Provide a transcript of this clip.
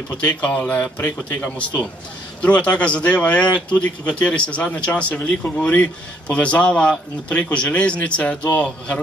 Potekale preko tega mostu. Druga taka zadeva je, tudi o kateri se zadnje čase veliko govori, povezava preko železnice do